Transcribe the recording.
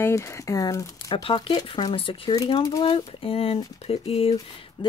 Made a pocket from a security envelope and put you